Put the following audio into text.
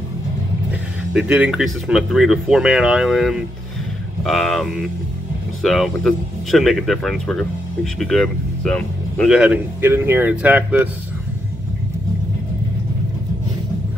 They did increase this from a 3 to 4 man island. So it shouldn't make a difference. We should be good. So I'm gonna go ahead and get in here and attack this.